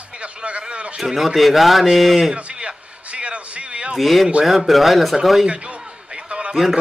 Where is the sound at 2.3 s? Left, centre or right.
Right.